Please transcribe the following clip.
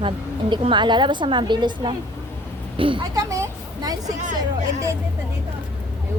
Hindi ko maalala, basta mabilis lang. Ay kami, 960. Hindi, dito, dito.